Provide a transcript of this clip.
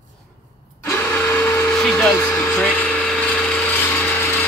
She does the trick.